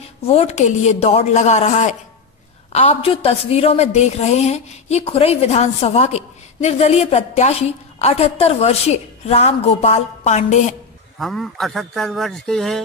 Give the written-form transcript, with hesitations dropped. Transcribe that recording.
Vote के लिए दौड़ लगा रहा है। आप जो तस्वीरों में देख रहे हैं ये खुरई विधानसभा के निर्दलीय प्रत्याशी 78 वर्षीय राम गोपाल पांडे हैं। हम 78 वर्ष के हैं।